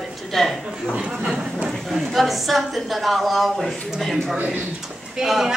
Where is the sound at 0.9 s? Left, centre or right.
Centre.